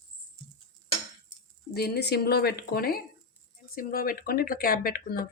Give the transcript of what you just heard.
దీన్ని సిమ్లో పెట్టుకొని ఇట్లా క్యాప్ పెట్టుకుందాం.